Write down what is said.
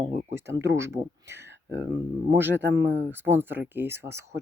Якусь там дружбу. Може, там спонсор якийсь вас хоче.